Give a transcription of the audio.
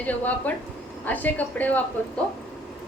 जेव्हा आपण असे कपडे वापरतो.